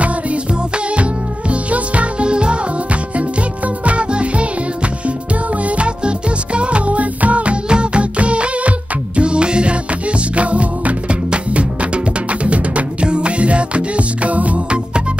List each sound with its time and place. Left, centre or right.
1.5 s music: right
5.8 s music: right
7.7 s music: right
10.3 s music: right